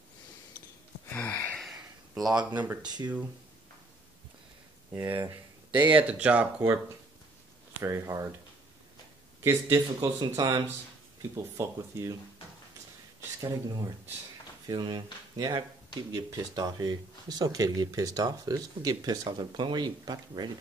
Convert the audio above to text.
Blog number 2. Yeah. Day at the Job Corps. It's very hard. Gets difficult sometimes. People fuck with you. Just gotta ignore it. Feel me? Yeah, people get pissed off here. It's okay to get pissed off. It's okay to get pissed off to the point where you about to ready.